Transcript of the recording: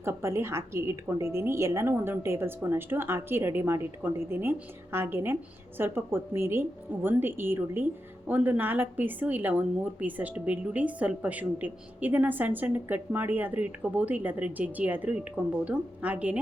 ಕಪ್ಪಲ್ಲಿ ಹಾಕಿ ಇಟ್ಕೊಂಡಿದ್ದೀನಿ. ಎಲ್ಲನೂ ಒಂದೊಂದು ಟೇಬಲ್ ಸ್ಪೂನಷ್ಟು ಹಾಕಿ ರೆಡಿ ಮಾಡಿ ಇಟ್ಕೊಂಡಿದ್ದೀನಿ. ಹಾಗೆಯೇ ಸ್ವಲ್ಪ ಕೊತ್ತಂಬರಿ, ಒಂದು ಈರುಳ್ಳಿ, ಒಂದು 4 ಪೀಸು ಇಲ್ಲ ಒಂದು 3 ಪೀಸಷ್ಟು ಬೆಳ್ಳುಳ್ಳಿ, ಸ್ವಲ್ಪ ಶುಂಠಿ. ಇದನ್ನು ಸಣ್ಣ ಸಣ್ಣ ಕಟ್ ಮಾಡಿ ಆದರೂ ಇಟ್ಕೋಬೋದು, ಇಲ್ಲಾಂದರೆ ಜಜ್ಜಿ ಆದರೂ ಇಟ್ಕೊಬೋದು. ಹಾಗೆಯೇ.